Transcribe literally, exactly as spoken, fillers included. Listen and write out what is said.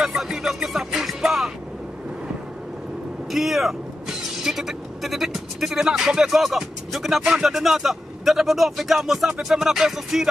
Ça vit lorsque ça bouge pas. Here.